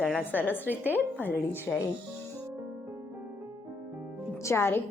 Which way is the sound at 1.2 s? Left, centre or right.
Left.